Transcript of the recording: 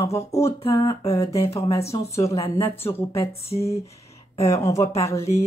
Avoir autant d'informations sur la naturopathie. On va parler